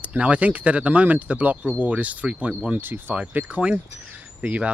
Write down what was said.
Now, I think that at the moment the block reward is 3.125 Bitcoin. The